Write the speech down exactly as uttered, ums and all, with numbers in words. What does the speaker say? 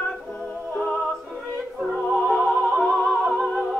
Tua si cara.